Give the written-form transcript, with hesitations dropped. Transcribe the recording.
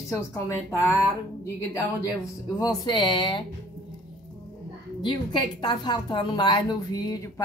Seus comentários, diga de onde você é. Diga o que que tá faltando mais no vídeo.